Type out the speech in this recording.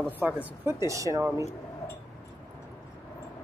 Motherfuckers who put this shit on me.